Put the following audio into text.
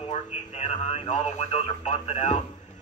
East Anaheim. All the windows are busted out.